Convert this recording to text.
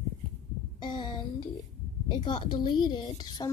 And it got deleted.